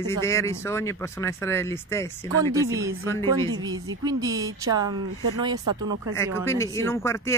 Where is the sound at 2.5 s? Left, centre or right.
Centre.